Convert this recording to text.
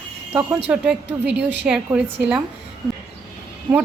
তখন ছোট একটু ভিডিও শেয়ার করেছিলাম।